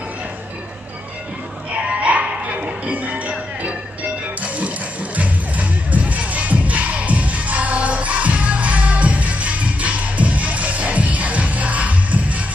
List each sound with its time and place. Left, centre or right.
1.8 s music: right